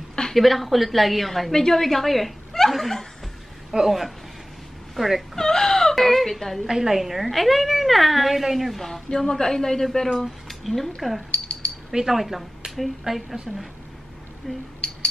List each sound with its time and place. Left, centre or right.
0.3 s a woman's voice: centre
1.5 s speech: centre
3.7 s a woman's voice: centre
5.3 s speech: centre
6.7 s a woman's voice: centre
10.2 s a woman's voice: centre
11.3 s a sound: left
11.9 s a woman's voice: centre
14.8 s a sound: centre